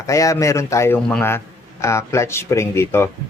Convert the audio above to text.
Kaya meron tayong mga clutch spring dito.